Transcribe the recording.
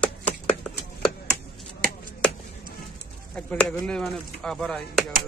একবার ইয়া করলে মানে আবার।